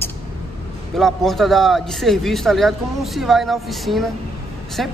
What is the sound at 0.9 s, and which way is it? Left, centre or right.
A man's voice, centre.